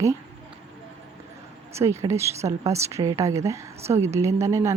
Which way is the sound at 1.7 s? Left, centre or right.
Centre.